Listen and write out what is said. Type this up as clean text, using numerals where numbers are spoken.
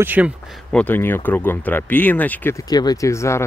Учим. Вот у нее кругом тропиночки такие в этих зарослях.